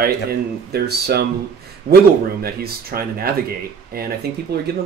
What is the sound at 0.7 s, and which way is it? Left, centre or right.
Speech, right.